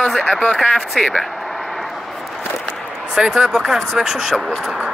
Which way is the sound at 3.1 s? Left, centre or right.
Centre.